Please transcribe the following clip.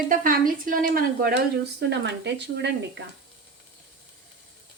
పెద్ద ఫ్యామిలీస్లోనే మనం గొడవలు చూస్తున్నామంటే చూడండి ఇక.